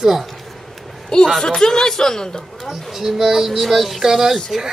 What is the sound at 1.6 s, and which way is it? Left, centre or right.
Speech, centre.